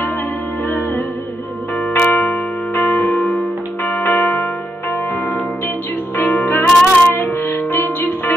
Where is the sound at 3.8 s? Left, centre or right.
Left.